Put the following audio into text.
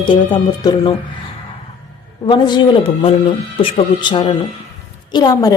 దేవతామూర్తులను, వనజీవుల బొమ్మలను, పుష్పగుచ్చాలను ఇలా.